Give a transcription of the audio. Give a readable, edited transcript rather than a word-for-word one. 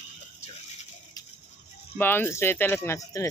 బాగుంది, శ్వేతలకు నచ్చుతుంది.